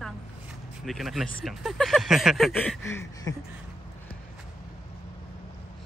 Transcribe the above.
Hindi ka na skunk.